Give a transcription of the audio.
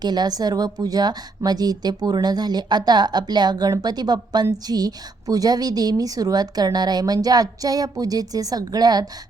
केला. सर्व पूजा माझी इथे पूर्ण झाली. आता आपल्या गणपती बाप्पांची पूजाविधी मी सुरुवात करणार आहे. म्हणजे आजच्या या पूजेचे सगळ्यात.